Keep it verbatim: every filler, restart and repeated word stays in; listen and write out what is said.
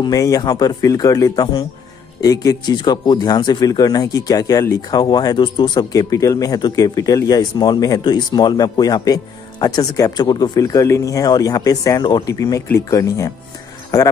मैं यहाँ पर फिल कर लेता हूँ। एक एक चीज़ को आपको ध्यान से फिल करना है कि क्या क्या लिखा हुआ है दोस्तों। सब कैपिटल में है तो कैपिटल या स्मॉल में है तो स्मॉल में आपको यहाँ पे अच्छा से कैप्चा कोड को फिल कर लेनी है और यहाँ पे send O T P में क्लिक करनी है। अगर।